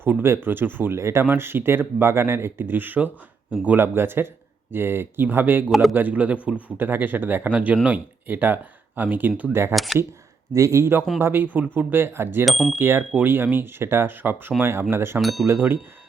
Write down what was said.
ফুটবে প্রচুর ফুল। এটা আমার শীতের বাগানের একটি দৃশ্য গোলাপ গাছের, যে কিভাবে গোলাপ গাছগুলোতে ফুল ফুটে থাকে সেটা দেখানোর জন্যই এটা আমি কিন্তু দেখাচ্ছি, যে এই রকমভাবেই ফুল ফুটবে। আর যেরকম কেয়ার করি আমি সেটা সব সময় আপনাদের সামনে তুলে ধরি।